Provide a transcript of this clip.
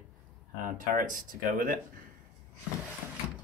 turrets to go with it.